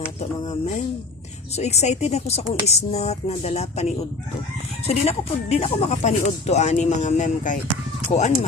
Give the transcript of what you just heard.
Ato, mga ma'am. So excited ako sa akong snack nga dala paniud to. So di na ako makapaniud to ani, mga ma'am, kay kuan.